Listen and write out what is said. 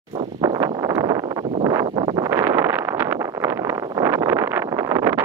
(no speech)